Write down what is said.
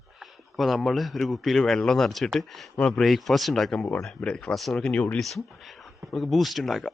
അപ്പോൾ നമ്മൾ ഒരു കുപ്പിയിൽ വെള്ളം നിറച്ചിട്ട് നമ്മൾ ബ്രേക്ക്ഫാസ്റ്റ് ഉണ്ടാക്കാൻ പോവാണ്. ബ്രേക്ക്ഫാസ്റ്റ് നമുക്ക് ന്യൂഡിൽസും നമുക്ക് ബൂസ്റ്റ് ഉണ്ടാക്കാം.